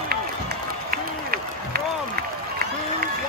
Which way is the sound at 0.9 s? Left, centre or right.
Right.